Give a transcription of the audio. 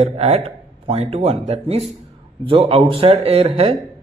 At point 1. That means जो outside air है।